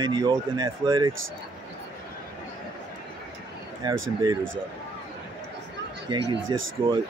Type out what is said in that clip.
The Alton Athletics. Harrison Bader's up. Yankees just scored.